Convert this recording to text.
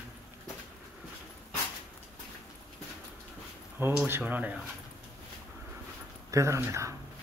오, 시원하네요. 대단합니다.